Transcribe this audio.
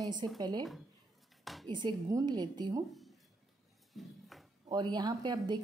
इसे पहले इसे गूंद लेती हूँ। और यहाँ पे आप देख